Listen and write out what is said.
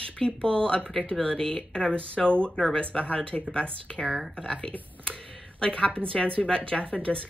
People, unpredictability, and I was so nervous about how to take the best care of Effie. Like happenstance, we met Jeff and